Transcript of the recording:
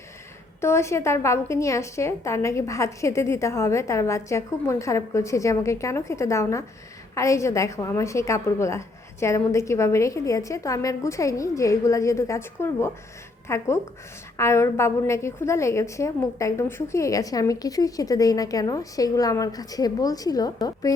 তো সে তার বাবুকে নিয়ে আসছে, তার নাকি ভাত খেতে দিতে হবে। তার বাচ্চা খুব মন খারাপ করছে যে আমাকে কেন খেতে দাও না। আর এই যে দেখো আমার সেই কাপড়গুলা চেয়ারের মধ্যে কীভাবে রেখে দিয়েছে। তো আমি আর গুছাইনি যে এইগুলা যেহেতু কাজ করব থাকুক। আর ওর বাবুর নাকি ক্ষুধা লেগেছে, মুখটা একদম শুকিয়ে গেছে, আমি কিছুই খেতে দেই না কেন, সেগুলো আমার কাছে বলছিল।